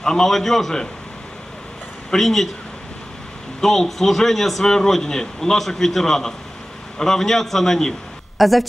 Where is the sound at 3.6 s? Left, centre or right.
Centre.